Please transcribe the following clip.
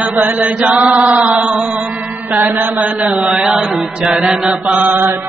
बल जाऊं, तन मन अरु चरण पार।